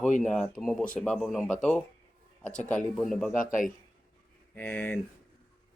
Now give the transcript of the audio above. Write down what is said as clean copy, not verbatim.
Na tumubo sa ibabaw ng bato at saka libon na bagakay. And